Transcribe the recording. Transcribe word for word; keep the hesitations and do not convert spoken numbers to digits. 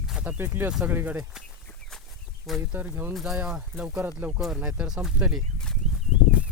आता पिकली आहेत सगळीकडे. वही तर घेऊन जाया लवकरात लवकर, नाहीतर संपतली.